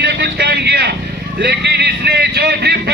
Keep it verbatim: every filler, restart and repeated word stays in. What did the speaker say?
कुछ काम किया, लेकिन इसने जो भी।